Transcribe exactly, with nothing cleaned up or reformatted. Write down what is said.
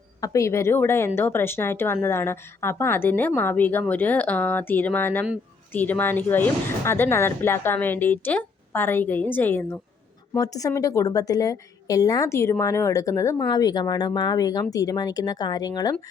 അപ്പോൾ ഇവരും ഇവിടെ എന്തോ പ്രശ്നമായിട്ട് വന്നതാണ്. അപ്പോൾ അതിന് മാബീഗം ഒരു തീരുമാനം തീരുമാനിക്കുകയും അത് നടപ്പിലാക്കാൻ വേണ്ടിയിട്ട് പറയുകയും ചെയ്യുന്നു. മൊർത്തസമിന്റെ കുടുംബത്തിൽ എല്ലാ തീരുമാനവും എടുക്കുന്നത് മാവീഗമാണ്. മാവീഗം തീരുമാനിക്കുന്ന കാര്യങ്ങളും.